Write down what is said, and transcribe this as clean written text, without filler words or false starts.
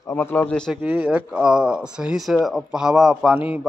मतलब जैसे कि एक सही से हवा पानी।